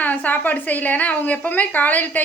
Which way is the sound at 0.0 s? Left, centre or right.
Left.